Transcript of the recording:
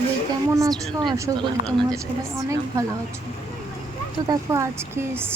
কেমন আছো? আশা করি তোমরা সবাই অনেক ভালো আছো। তো দেখো, আজকে।